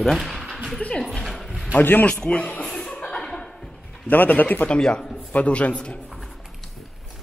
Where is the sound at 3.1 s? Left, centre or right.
Centre.